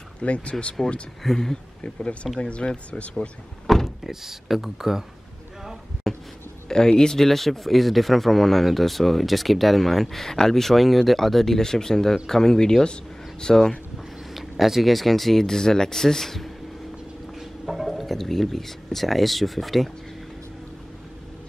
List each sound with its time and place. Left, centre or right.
0.2 s speech: left
1.2 s speech: centre
1.8 s speech: left
3.6 s speech: centre
5.6 s a sound: centre
6.7 s speech: centre
14.3 s speech: centre